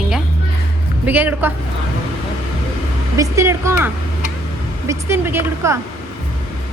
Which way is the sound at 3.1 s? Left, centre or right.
Centre.